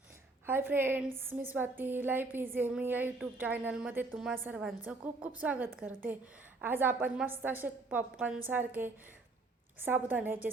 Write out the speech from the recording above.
Hi friends, me Swati, life is Amy या YouTube चॅनलमध्ये तुम्हा सर्वांचं खूप खूप स्वागत करते. आज आपण मस्त असे पॉपकॉर्नसारखे साबुदाण्याचे.